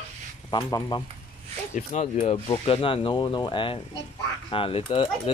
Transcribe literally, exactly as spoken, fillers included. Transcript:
Pump, pump, pump. If not, you are broken lah, no no air. Ah, later.